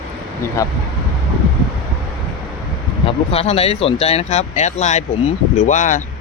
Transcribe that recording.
นี่ครับ ครับลูกค้าท่านใดที่สนใจนะครับ add ไลน์ผมหรือว่า